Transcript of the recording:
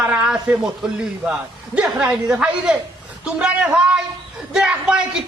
আছে মতল্লি অইবায়। দেখরায় নি রে ভাই রে, তুমরা রে ভাই, দেখবায় কিতা।